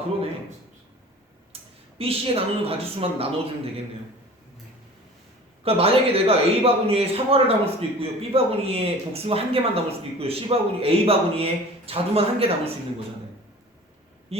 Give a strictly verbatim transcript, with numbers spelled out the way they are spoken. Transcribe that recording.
그러네. B, C에 나누는 가지수만 나눠주면 되겠네요. 그러니까 만약에 내가 A 바구니에 사과를 담을 수도 있고요. B 바구니에 복숭아 한 개만 담을 수도 있고요. C 바구니, A 바구니에 자두만 한 개 담을 수 있는 거잖아요. 이